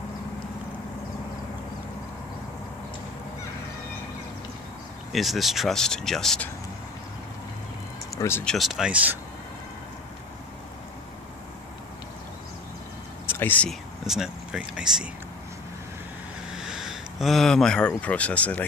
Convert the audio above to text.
Is this trust just? Or is it just ice? It's icy, isn't it? Very icy. My heart will process it. I